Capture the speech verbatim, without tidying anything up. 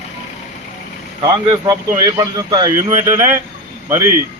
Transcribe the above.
కాంగ్రెస్ ప్రభుత్వం ఏర్పడిన వెను వెంటనే మరి.